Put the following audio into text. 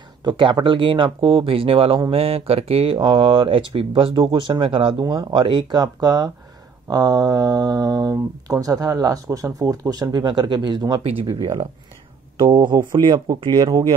तो capital gain आपको भेजने वाला हूँ मैं करके, और HP, बस दो क्वेश्चन मैं करा दूंगा। और एक आपका कौन सा था last question, fourth question भी मैं करके भेज दूंगा PGBP वाला। तो होपफुली आपको क्लियर हो गया।